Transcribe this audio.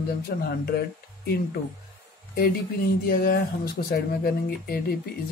Consumption 100 into ADP नहीं दिया गया है, हम इसको साइड में करेंगे। ADP is